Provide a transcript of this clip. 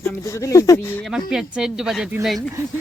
અમે તો ચોથી લઈ ફરીએ, એમાં પેટ છે જ જો પાછી લઈને.